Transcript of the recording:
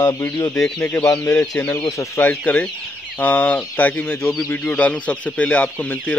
Video देखने के बाद मेरे चैनल को सब्सक्राइब करें ताकि मैं जो भी वीडियो डालूं सबसे पहले आपको मिलती रहे।